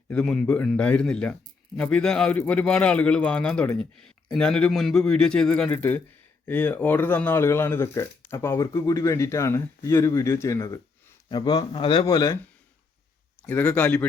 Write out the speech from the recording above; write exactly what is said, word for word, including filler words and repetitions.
ഇത് മുൻപ് ഉണ്ടായിരുന്നില്ല. അപ്പോൾ ഇത് ഒരുപാട് ആളുകൾ വാങ്ങാൻ തുടങ്ങി. ഞാനൊരു മുൻപ് വീഡിയോ ചെയ്ത് കണ്ടിട്ട് ഈ ഓർഡർ തന്ന ആളുകളാണ് ഇതൊക്കെ. അപ്പോൾ അവർക്ക് കൂടി വേണ്ടിയിട്ടാണ് ഈ ഒരു വീഡിയോ ചെയ്യുന്നത്. അപ്പോൾ അതേപോലെ ഇതൊക്കെ കാലിപ്പെട്ടി.